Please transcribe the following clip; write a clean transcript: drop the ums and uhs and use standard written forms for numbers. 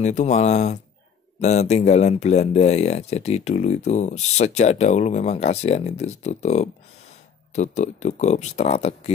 Itu malah tinggalan Belanda ya. Jadi dulu itu sejak dahulu memang Kasihan itu cukup strategis.